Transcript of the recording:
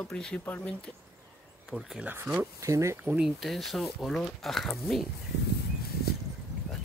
Principalmente porque la flor tiene un intenso olor a jazmín.